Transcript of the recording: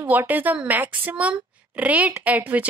What is the maximum rate at which